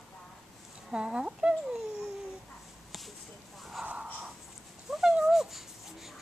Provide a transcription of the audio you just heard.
Smile.